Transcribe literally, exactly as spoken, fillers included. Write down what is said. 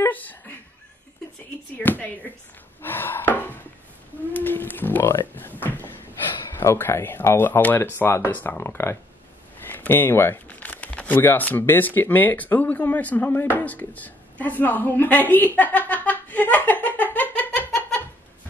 It's easier taters. What? Okay, I'll, I'll let it slide this time, okay? Anyway, we got some biscuit mix. Oh, we're gonna make some homemade biscuits. That's not homemade.